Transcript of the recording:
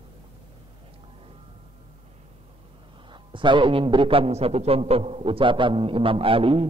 Saya ingin berikan satu contoh ucapan Imam Ali.